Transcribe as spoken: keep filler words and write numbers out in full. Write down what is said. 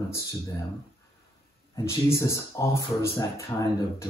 To them. And Jesus offers that kind of